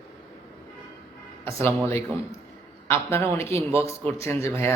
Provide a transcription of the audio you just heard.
আসসালামু আলাইকুম। আপনারা অনেকে ইনবক্স করছেন যে ভাইয়া,